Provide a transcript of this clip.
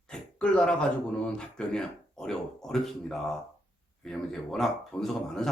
댓글 달아가지고는 답변이 어렵습니다. 왜냐면 이제 워낙 변수가 많은